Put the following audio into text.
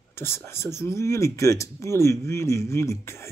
Just so it's really good, really, really, really good.